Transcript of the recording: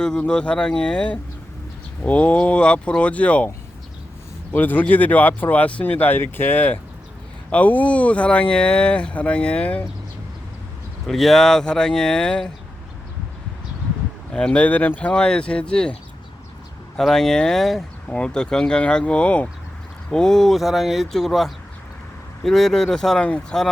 너 사랑해. 오, 앞으로 오지요. 우리 둘기들이 앞으로 왔습니다. 이렇게. 아우, 사랑해, 사랑해. 둘기야, 사랑해. 너희들은 평화의 새지. 사랑해. 오늘도 건강하고. 오, 사랑해. 이쪽으로 와. 이리 이리 이리. 사랑, 사랑.